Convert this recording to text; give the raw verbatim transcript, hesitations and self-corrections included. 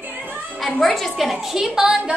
And we're just gonna keep on going.